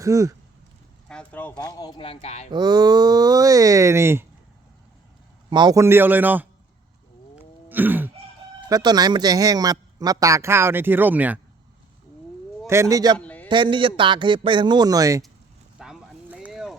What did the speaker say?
คือ หาสโตรของออกกำลังกาย เอ้ย นี่ เมาคนเดียวเลยเนาะ แล้วตอนไหนมันจะแห้งมาตากข้าวในที่ร่มเนี่ย แทนที่จะตากขยับไปทางนู่นหน่อย 3 อันแล้ว